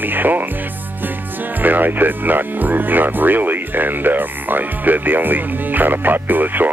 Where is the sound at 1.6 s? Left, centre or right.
Right.